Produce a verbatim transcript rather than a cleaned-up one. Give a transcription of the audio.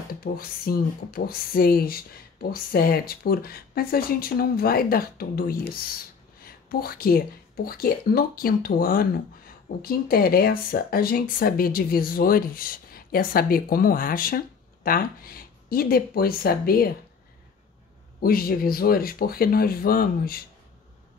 Por cinco, por seis, por sete, por... Mas a gente não vai dar tudo isso. Por quê? Porque no quinto ano, o que interessa a gente saber divisores é saber como acha, tá? E depois saber os divisores, porque nós vamos